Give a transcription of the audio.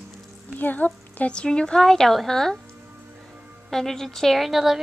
Yep, that's your new hideout, huh? Under the chair in the living